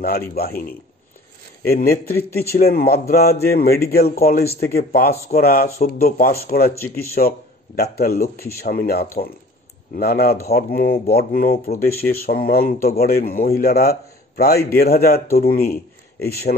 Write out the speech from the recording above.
নারী বাহিনী। এর নেতৃত্বে ছিলেন মাদ্রাজে মেডিকেল কলেজ থেকে পাশ করা, সদ্য পাশ করা চিকিৎসক ডাক্তার লক্ষ্মী স্বামীনাথন। নানা ধর্ম বর্ণ প্রদেশের সম্ভ্রান্তগড়ের মহিলারা, প্রায় ১৫০০ তরুণী এই সেনা।